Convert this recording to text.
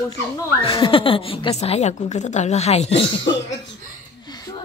Có sai giờ cô cứ tao là hay.